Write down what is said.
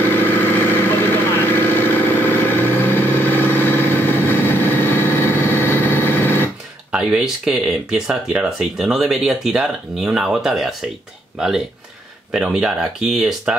Un poquito más. Ahí veis que empieza a tirar aceite. No debería tirar ni una gota de aceite, ¿vale? Pero mirad, aquí está